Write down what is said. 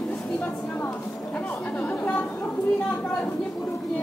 Zpívat s náma. Ano. Tentokrát trochu jinak, ale hodně podobně.